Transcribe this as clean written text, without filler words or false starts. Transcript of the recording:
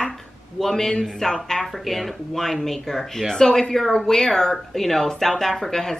Woman South African winemaker. Yeah. So if you're aware, you know, South Africa has